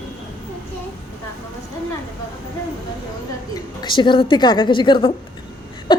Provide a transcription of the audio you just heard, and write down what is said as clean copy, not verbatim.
कशी करतात ते काका, कशी करतात?